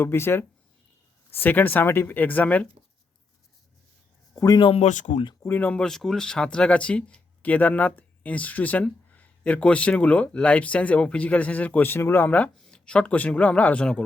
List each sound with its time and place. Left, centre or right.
0.0 s speech: left
4.4 s speech: left
5.5 s speech: centre
5.8 s speech: centre; by 12.5 s left
12.5 s speech: centre